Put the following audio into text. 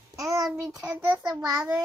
And 밑에서 water.